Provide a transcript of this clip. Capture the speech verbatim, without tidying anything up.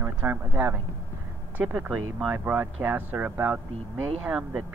Retirement with Having. Typically, my broadcasts are about the mayhem that